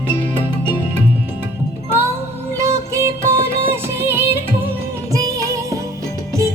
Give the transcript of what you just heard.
আমলকি পলাশের কুঞ্জে। কি।